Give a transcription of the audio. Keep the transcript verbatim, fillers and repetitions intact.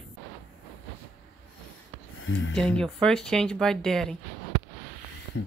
Getting your first change by Daddy.